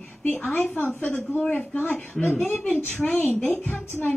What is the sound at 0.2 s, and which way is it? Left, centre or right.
A woman's voice, left.